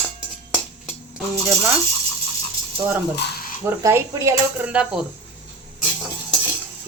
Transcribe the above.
கொஞ்சமாக துவரம்பருப்பு ஒரு கைப்பிடி அளவுக்கு இருந்தால் போதும்.